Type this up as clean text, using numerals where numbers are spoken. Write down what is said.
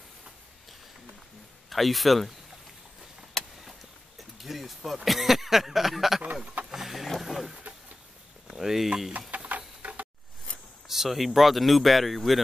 How you feeling? Giddy as fuck, bro. I'm giddy as fuck. I'm giddy as fuck. Hey. So he brought the new battery with him.